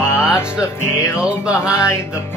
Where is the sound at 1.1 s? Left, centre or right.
Centre.